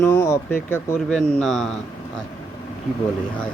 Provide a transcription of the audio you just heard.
অপেক্ষা করবেন না। কি বলে, হায়।